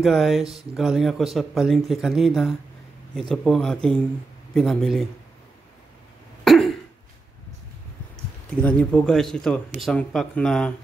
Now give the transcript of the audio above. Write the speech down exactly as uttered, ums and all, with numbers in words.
Guys, galing ako sa palengke kanina. Ito po ang aking pinamili. Tignan niyo po guys, ito, isang pack na.